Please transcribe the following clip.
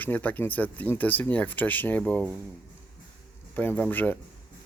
Nie tak intensywnie jak wcześniej, bo powiem Wam, że